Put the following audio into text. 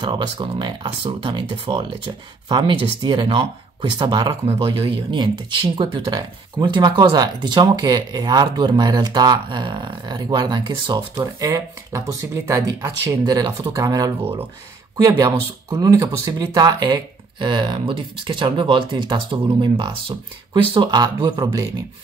Roba secondo me assolutamente folle, cioè fammi gestire, no, questa barra come voglio io, niente, 5 più 3. Come ultima cosa, diciamo che è hardware ma in realtà riguarda anche il software, è la possibilità di accendere la fotocamera al volo. Qui abbiamo, l'unica possibilità è schiacciare due volte il tasto volume in basso. Questo ha due problemi.